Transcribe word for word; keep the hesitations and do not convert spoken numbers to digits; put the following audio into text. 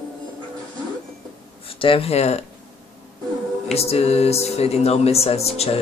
Von dem her ist das für die noch besser als Challenge.